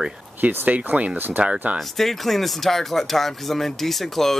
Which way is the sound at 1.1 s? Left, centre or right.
Right.